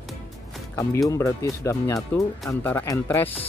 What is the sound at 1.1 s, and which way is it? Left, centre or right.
Speech, centre.